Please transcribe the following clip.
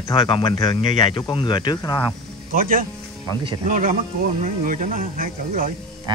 Thôi còn bình thường như vậy chú có ngừa trước nó không? Có chứ. Vẫn cứ xịt. Nó ra mắt của người cho nó hai cử rồi.